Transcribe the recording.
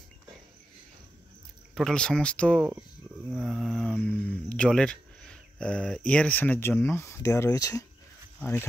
Total সমস্ত জলের এয়ারেশনের জন্য দেওয়া রয়েছে। আর এখানে।